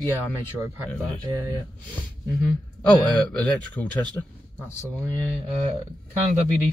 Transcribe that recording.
Yeah, I made sure I packed that. Yeah. Mm-hmm. Oh, electrical tester. That's the one, yeah. Can of WD.